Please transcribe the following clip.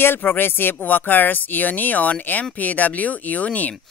Progressive Workers Union, MPWU-ni